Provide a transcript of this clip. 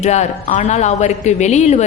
ஆனால் அவருக்கு வெளியில்.